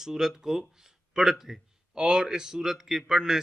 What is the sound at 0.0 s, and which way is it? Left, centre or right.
A man's voice, centre.